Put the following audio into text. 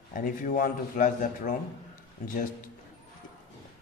And if you want to flash that ROM, just